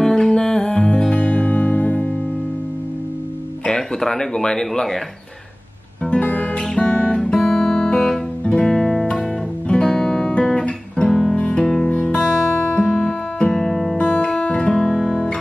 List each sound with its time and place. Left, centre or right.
0.0 s music: centre; by 2.0 s left
3.6 s speech: centre
6.0 s music: left
7.2 s guitar: centre
11.1 s guitar: centre
11.3 s music: left
11.6 s music: centre
11.9 s guitar: left
13.9 s guitar: left
15.0 s guitar: centre